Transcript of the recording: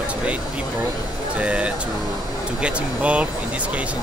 Motivate people to get involved, in this case, in